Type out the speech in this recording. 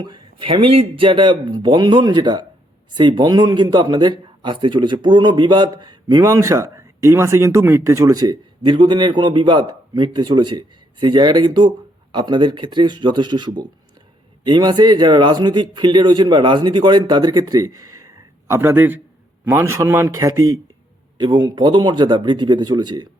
ফ্যামিলির যেটা বন্ধন, যেটা সেই বন্ধন কিন্তু আপনাদের আসতে চলেছে। পুরনো বিবাদ মীমাংসা এই মাসে কিন্তু মিটতে চলেছে। দীর্ঘদিনের কোনো বিবাদ মিটতে চলেছে, সেই জায়গাটা কিন্তু আপনাদের ক্ষেত্রে যথেষ্ট শুভ। এই মাসে যারা রাজনৈতিক ফিল্ডে রয়েছেন বা রাজনীতি করেন তাদের ক্ষেত্রে আপনাদের মান সম্মান, খ্যাতি এবং পদমর্যাদা বৃদ্ধি পেতে চলেছে।